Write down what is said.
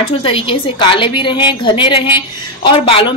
Natural तरीके से काले भी रहें, घने रहें और बालों।